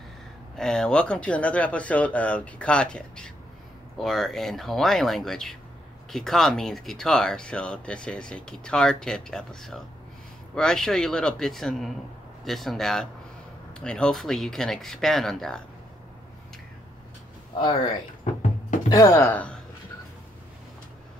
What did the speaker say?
And welcome to another episode of Kika Tips, or in Hawaiian language, Kika means guitar, so this is a guitar tips episode where I show you little bits and this and that, and hopefully you can expand on that. Alright.